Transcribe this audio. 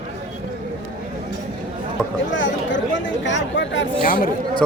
ಇಲ್ಲ, ಅದನ್ನ ಕರ್ಕೊಂಡು ಹಿಂಗೆ ಕಾಲ್ ಕೊಟ್ಟು. ಯಾಮರಿ.